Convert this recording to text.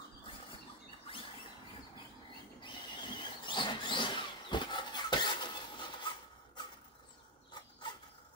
(no speech)